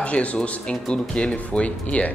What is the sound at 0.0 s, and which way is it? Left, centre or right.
Speech, left.